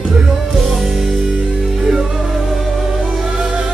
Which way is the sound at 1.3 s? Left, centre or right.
Centre.